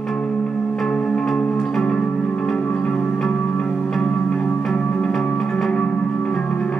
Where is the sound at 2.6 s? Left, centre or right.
Left.